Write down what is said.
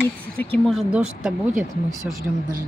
Все-таки, может, дождь-то будет. Мы все ждем дождя.